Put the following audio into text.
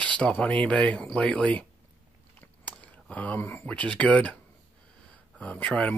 Stuff on eBay lately, which is good. I'm trying to